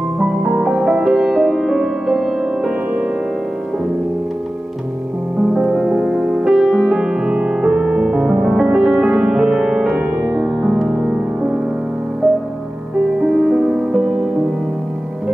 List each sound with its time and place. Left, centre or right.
0.2 s music: centre
5.5 s music: centre
13.2 s music: centre